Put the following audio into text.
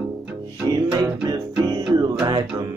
She makes me feel like the